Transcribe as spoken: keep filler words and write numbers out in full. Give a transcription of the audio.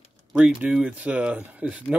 redo. It's uh, it's no.